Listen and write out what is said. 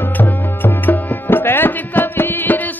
कहत कबीर।